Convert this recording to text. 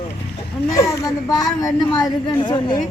உண்மையில வந்து பாருங்க என்ன மாதிரி இருக்குன்னு சொல்லி.